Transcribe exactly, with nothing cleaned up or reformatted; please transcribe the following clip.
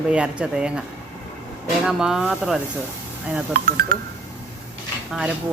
ഈ അരച്ച തേങ്ങ തേങ്ങ മാത്രം അരച്ചത് അതിനകത്തോട്ടിട്ടു. അരപ്പ്.